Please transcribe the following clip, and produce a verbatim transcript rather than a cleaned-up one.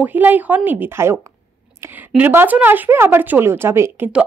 মহিলাই হননি বিধায়ক। নির্বাচন আসবে, আবার চলেও যাবে, কিন্তু।